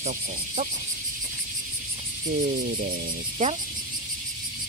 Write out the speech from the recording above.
とことこ。スレちゃん。